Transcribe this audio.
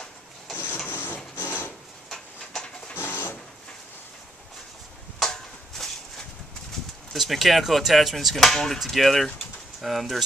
This mechanical attachment is going to hold it together. There's